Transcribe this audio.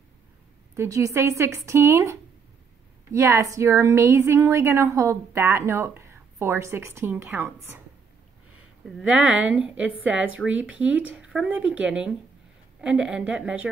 Did you say 16? Yes, you're amazingly gonna hold that note for 16 counts. Then it says repeat from the beginning and end at measure.